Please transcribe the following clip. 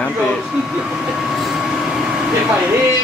He goes, hit my head.